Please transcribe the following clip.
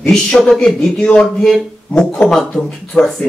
20 শতকের দ্বিতীয় অর্ধের মুখ্য মাধ্যম কিন্তু আর।